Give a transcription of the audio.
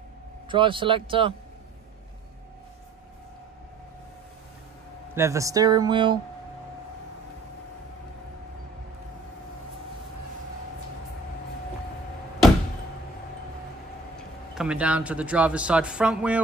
Drive selector, leather steering wheel, coming down to the driver's side front wheel.